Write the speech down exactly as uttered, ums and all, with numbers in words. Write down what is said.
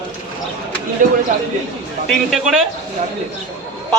তিনটে করে।